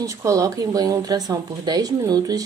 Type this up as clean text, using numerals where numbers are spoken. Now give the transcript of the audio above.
A gente coloca em banho ultrassom por 10 minutos.